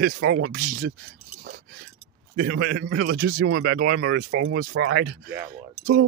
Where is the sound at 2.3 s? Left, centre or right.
Right.